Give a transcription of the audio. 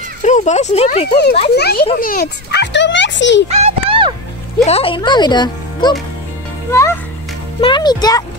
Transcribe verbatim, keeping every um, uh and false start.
Rüber, es regnet. Es regnet. Achtung, Maxi! Ah, da! Da, da wieder. Guck. Was? Mami, da.